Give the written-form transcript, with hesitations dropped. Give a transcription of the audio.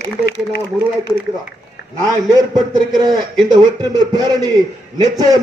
இன்றைக்கு நாம் உருவாக்கி இருக்கிறோம். நான் ஏற்படுத்திருக்கிற இந்த ஒற்றுமை பேரணி நிச்சயம்.